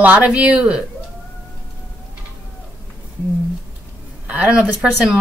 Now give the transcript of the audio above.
A lot of you, I don't know, this person